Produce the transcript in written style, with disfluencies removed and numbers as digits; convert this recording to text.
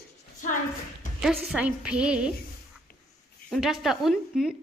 Zeig. Das ist ein P. Und das da unten.